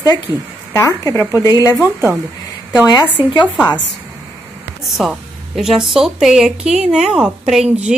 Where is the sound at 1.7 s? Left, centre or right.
Right.